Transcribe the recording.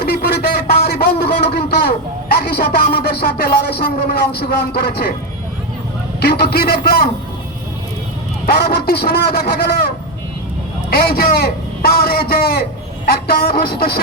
বিপরীতে পাহাড়ি বন্ধুগণও কিন্তু একই সাথে আমাদের সাথে লড়াই সংগ্রামে অংশগ্রহণ করেছে। কিন্তু কি দেখলাম, পরবর্তী সময় দেখা গেল এই যে পাহাড়ে যে একটা অঘোষিত।